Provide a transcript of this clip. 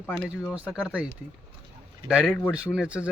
पाण्याची व्यवस्था करता येते. डायरेक्ट वडशिवण्याचं.